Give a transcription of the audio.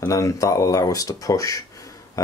And then that'll allow us to push